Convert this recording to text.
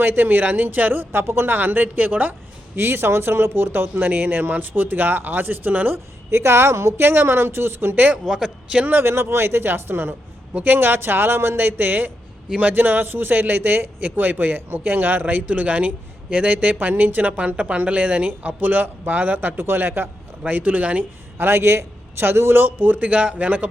అయితే మీరు అందించారు. తప్పకుండా 100K కూడా ఈ సంవత్సరంలో పూర్తవుతుందని నేను మనస్ఫూర్తిగా ఆశిస్తున్నాను. ఇక ముఖ్యంగా మనం చూసుకుంటే ఒక చిన్న విన్నపం అయితే చేస్తున్నాను. ముఖ్యంగా చాలామంది అయితే ఈ మధ్యన సూసైడ్లు అయితే ఎక్కువైపోయాయి. ముఖ్యంగా రైతులు కానీ, ఏదైతే పండించిన పంట పండలేదని అప్పుల బాధ తట్టుకోలేక రైతులు కానీ, అలాగే చదువులో పూర్తిగా వెనక.